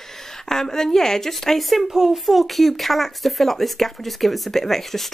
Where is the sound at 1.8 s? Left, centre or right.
Centre.